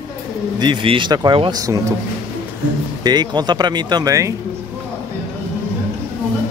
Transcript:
De vista qual é o assunto. E conta pra mim também.